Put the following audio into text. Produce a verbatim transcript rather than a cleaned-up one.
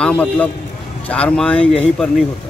हाँ, मतलब चार माह यहीं पर नहीं होता।